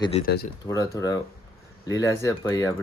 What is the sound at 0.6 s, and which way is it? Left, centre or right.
Speech, centre.